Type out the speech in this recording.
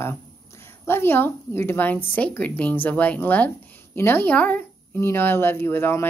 Love y'all. Your divine sacred beings of light and love. You know you are. And you know I love you with all my